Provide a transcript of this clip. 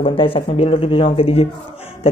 बनता है, साथ में bell notification on कर दीजिए।